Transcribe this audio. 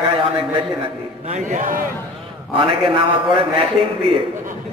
অনেক বেশি নাকি? অনেকে নামাজ পড়ে মেশিন দিয়ে।